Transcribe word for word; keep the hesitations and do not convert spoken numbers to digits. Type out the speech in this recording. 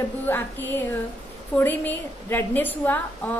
जब आपके फोड़े में रेडनेस हुआ।